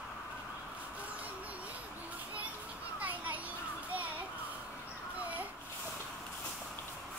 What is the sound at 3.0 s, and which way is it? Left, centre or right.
Children playing, right.